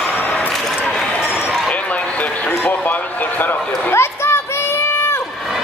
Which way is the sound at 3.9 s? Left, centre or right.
Left.